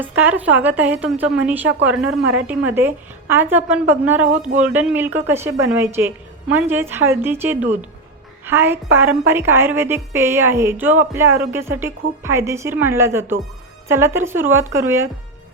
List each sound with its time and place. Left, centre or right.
0.0 s a woman's voice: centre
4.3 s speech: right
4.6 s a woman's voice: centre